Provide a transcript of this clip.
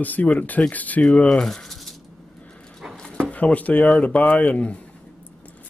See what it takes to how much they are to buy and.